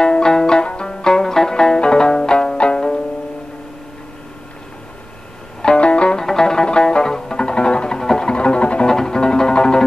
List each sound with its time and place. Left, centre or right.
0.0 s music: centre
5.8 s music: left
6.1 s music: centre
8.0 s music: centre
8.3 s music: left
8.8 s music: centre